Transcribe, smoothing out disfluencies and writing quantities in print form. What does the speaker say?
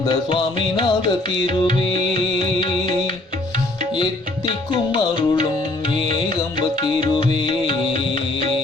சுவாமிநாத திருவே, எத்திக்கும் அருளும் ஏகம்ப திருவே.